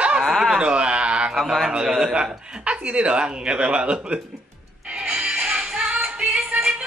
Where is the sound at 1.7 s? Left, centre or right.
Centre.